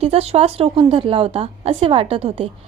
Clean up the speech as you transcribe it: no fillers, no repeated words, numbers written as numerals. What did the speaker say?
तिचा श्वास रोखून धरला होता असे वाटत होते.